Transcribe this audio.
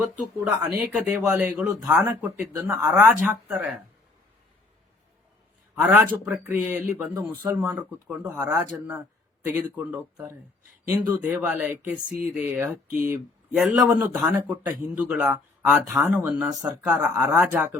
ಇವತ್ತು ಕೂಡ ಅನೇಕ ದೇವಾಲಯಗಳು ದಾನ ಕೊಟ್ಟಿದ್ದನ್ನ ಹರಾಜ್ ಹಾಕ್ತಾರೆ. ಹರಾಜು ಪ್ರಕ್ರಿಯೆಯಲ್ಲಿ ಬಂದು ಮುಸಲ್ಮಾನರು ಕುತ್ಕೊಂಡು ಹರಾಜನ್ನ ತೆಗೆದುಕೊಂಡು ಹೋಗ್ತಾರೆ. ಹಿಂದೂ ದೇವಾಲಯಕ್ಕೆ ಸೀರೆ, ಅಕ್ಕಿ ಎಲ್ಲವನ್ನು ದಾನ ಕೊಟ್ಟ ಹಿಂದೂಗಳ ಆ ದಾನವನ್ನ ಸರ್ಕಾರ ಹರಾಜು.